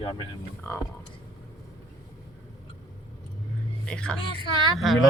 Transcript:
ย้อนไปทางนู้น อ๋อ นี่ค่ะ แม่ครับ มี